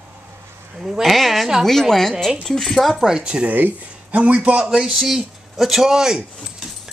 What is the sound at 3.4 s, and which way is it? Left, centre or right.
A woman's voice, right.